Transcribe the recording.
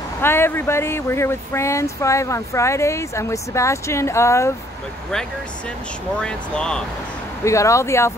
Hi everybody, we're here with Franz 5 on Fridays. I'm with Sebastian of McGregor Sims Schmoranz Law Office. We got all the alpha